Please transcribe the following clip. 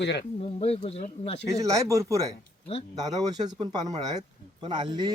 मुंबई, गुजरात, नाशिक. ह्याची लाईफ भरपूर आहे. 10-10 वर्षाचं पण पानमळ आहेत, पण हल्ली.